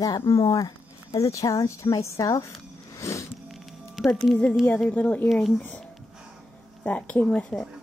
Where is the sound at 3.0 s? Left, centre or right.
Left.